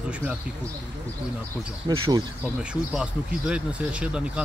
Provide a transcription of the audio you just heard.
Dush me akti kurkujna kurgjo. Me shujt. Po me shujt, po as nuk i drejt nëse e shet një.